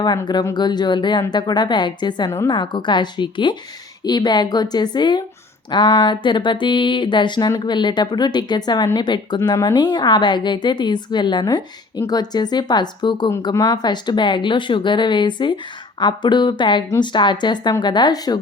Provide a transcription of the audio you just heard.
1 gram gold jewellery అంతా కూడా pack చేశాను నాకు కాశ్వీకి. ఈ బ్యాగ్ వచ్చేసి తిరుపతి దర్శనానికి వెళ్ళేటప్పుడు టికెట్స్ అవన్నీ పెట్టుకుందామని ఆ బ్యాగ్ అయితే తీసుకువెళ్ళాను. ఇంకొచ్చేసి పసుపు, కుంకుమ ఫస్ట్ బ్యాగ్లో షుగర్ వేసి అప్పుడు ప్యాకింగ్ స్టార్ట్ చేస్తాం కదా.